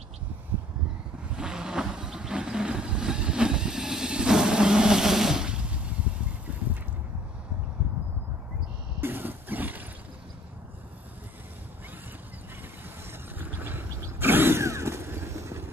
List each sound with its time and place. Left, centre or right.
1.3 s vehicle: centre
9.0 s a sound: right
13.4 s vehicle: right
14.2 s mechanisms: right
14.6 s vehicle: right
15.3 s vehicle: right